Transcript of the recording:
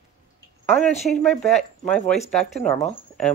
I'm going to change my voice back to normal, and